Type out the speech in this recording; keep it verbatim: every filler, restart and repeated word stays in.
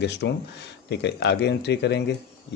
Guest room, ठीक है। आगे एंट्री करेंगे।